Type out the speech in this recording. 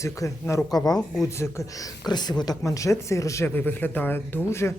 Гудзики, на рукавах гудзики. Красиво так манжет цей рожевий виглядає. Дуже.